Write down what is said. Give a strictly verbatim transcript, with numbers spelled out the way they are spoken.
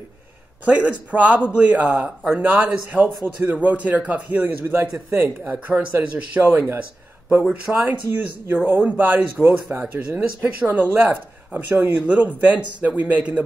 Platelets probably uh, are not as helpful to the rotator cuff healing as we'd like to think. Uh, current studies are showing us. But we're trying to use your own body's growth factors. And in this picture on the left, I'm showing you little vents that we make in the